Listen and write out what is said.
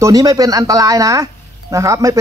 ตัวนี้ไม่เป็นอันตรายนะครับไม่เป็น